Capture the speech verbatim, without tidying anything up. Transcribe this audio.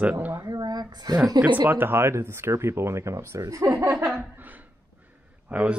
No wire racks. Yeah, good spot to hide to scare people when they come upstairs. I always